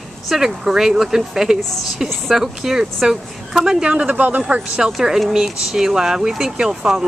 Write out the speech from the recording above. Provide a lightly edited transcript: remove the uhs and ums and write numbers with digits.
She had a great looking face. She's so cute. So come on down to the Baldwin Park Shelter and meet Sheila. We think you'll fall in